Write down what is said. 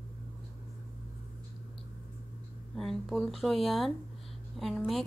And pull through yarn and make.